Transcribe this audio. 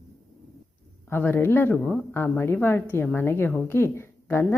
ಅವರೆಲ್ಲರೂ ಆ ಮಡಿವಾಳ್ತಿಯ ಮನೆಗೆ ಹೋಗಿ ಗಂಧ.